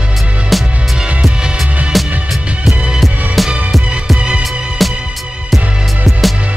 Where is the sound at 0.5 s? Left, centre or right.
Centre.